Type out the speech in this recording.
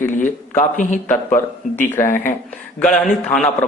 के लिए काफी ही तत्पर दिख रहे हैं। गड़हनी थाना।